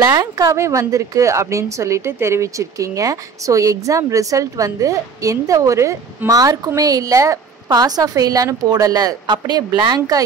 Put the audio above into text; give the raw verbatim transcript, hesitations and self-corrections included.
பிளாங்காகவே வந்திருக்கு அப்படின்னு சொல்லிட்டு தெரிவிச்சிருக்கீங்க. So exam result வந்து எந்த ஒரு மார்க்குமே இல்லை, பாஸா ஃபெயிலான்னு போடலை, அப்படியே பிளாங்காக.